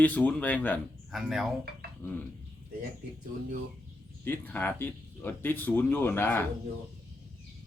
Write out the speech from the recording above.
40ไปจังซั่น หันแนว อืม แต่ยังติดศูนย์อยู่ ติดหาติดศูนย์อยู่นะ ศูนย์อยู่